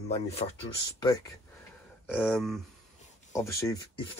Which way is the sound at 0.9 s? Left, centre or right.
Centre.